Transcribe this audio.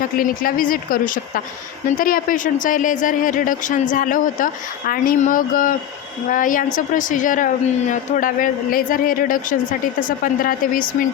क्लिनिकला visit करू शकता. नंतर या पेशंटचं laser hair reduction झालं होतं आणि मग यांचं प्रोसिजर थोडा वेळ लेझर हेअर रिडक्शनसाठी तसं 15 ते 20 मिनटं.